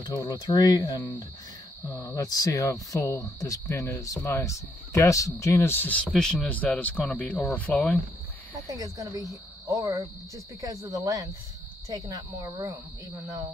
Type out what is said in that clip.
A total of 3, and let's see how full this bin is. My guess, Gina's suspicion is that it's going to be overflowing. I think it's going to be over just because of the length, taking up more room, even though.